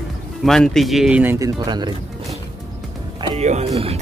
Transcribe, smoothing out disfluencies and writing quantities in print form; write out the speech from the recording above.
MAN TGA 19400. Ayun.